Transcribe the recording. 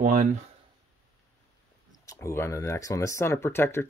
One. Move on to the next one. The SunProtector